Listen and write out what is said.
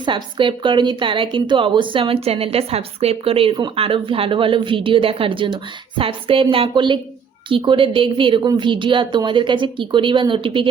Subscribe করোনি তারা কিন্তু অবশ্যই আমার চ্যানেলটা সাবস্ক্রাইব করো এরকম আরও ভালো ভালো ভিডিও দেখার জন্য। সাবস্ক্রাইব না করলে কি করে দেখবে এরকম ভিডিও, আর তোমাদের কাছে কী করেই বা নোটিফিকেশান।